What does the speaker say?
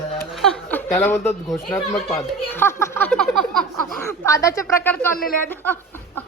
त्याला बोलतात घोषणात्मक पाद. पादाचे प्रकार चाललेले आहेत.